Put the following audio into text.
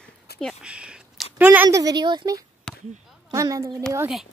Yeah. Want to end the video with me? Want to end the video? Okay.